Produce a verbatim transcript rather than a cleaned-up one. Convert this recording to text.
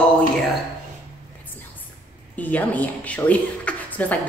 Oh yeah. That smells yummy, actually. Smells like